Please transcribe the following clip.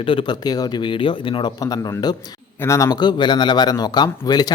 ഒരു പ്രത്യേക ഒരു വീഡിയോ ഇതിനോടൊപ്പം തന്നെ ഉണ്ട്. എന്നാൽ നമുക്ക് വില നിലവാരം നോക്കാം. വെളിച്ചെണ്ണ.